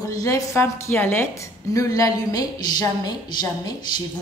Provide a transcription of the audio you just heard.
Les femmes qui allaitent, ne l'allumez jamais, jamais chez vous.